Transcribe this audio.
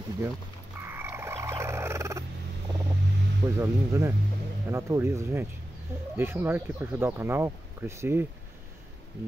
Aqui dentro. Coisa linda, né? É natureza, gente. Deixa um like para ajudar o canal a crescer.